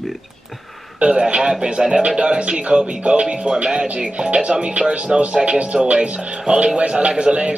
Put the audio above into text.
Bitch. That happens. I never thought I'd see Kobe go before Magic. That's on me first, no seconds to waste. Only waste I like is a legs.